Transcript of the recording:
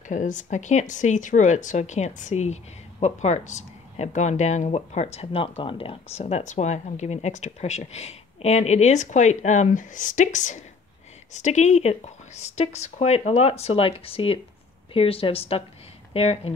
Because I can't see through it, so I can't see what parts have gone down and what parts have not gone down. So that's why I'm giving extra pressure. And it is quite sticky. It sticks quite a lot. So like, see, it appears to have stuck there, and